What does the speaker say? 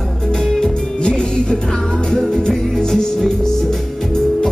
Jeden Abend will sie schließen.